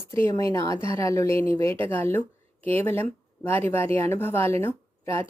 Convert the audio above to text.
శాస్త్రీయమైన ఆధారాలు లేని వేటగాళ్ళు కేవలం వారి వారి అనుభవాలను.